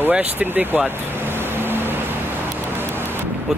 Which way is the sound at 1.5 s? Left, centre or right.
Right.